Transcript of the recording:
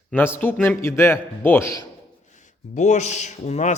Наступним іде Bosch. Bosch у нас.